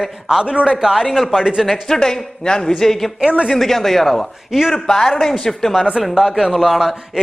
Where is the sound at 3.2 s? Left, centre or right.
Right.